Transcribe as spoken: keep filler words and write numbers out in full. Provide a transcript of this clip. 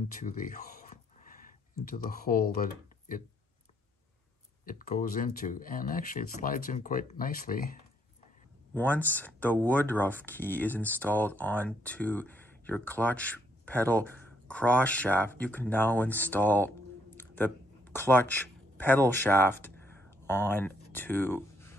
Into the into the hole that it it goes into, and actually it slides in quite nicely. Once the Woodruff key is installed onto your clutch pedal cross shaft, you can now install the clutch pedal shaft onto.